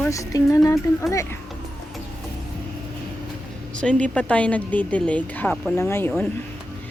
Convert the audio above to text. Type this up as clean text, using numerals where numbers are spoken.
Tapos, tingnan natin uli. So, hindi pa tayo nagdidilig. Hapon na ngayon.